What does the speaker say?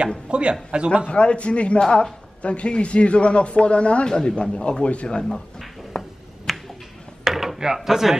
Ja, probier. Also dann prallt sie nicht mehr ab, dann kriege ich sie sogar noch vor deiner Hand an die Bande, obwohl ich sie reinmache. Ja, tatsächlich.